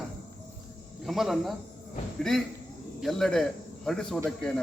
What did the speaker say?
ಘಮಲನ್ನು ಇಡೀ ಎಲ್ಲೆಡೆ ಹರಡಿಸುವುದಕ್ಕೆ.